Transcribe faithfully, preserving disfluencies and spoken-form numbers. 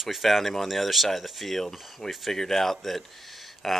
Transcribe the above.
We found him on the other side of the field. We figured out that.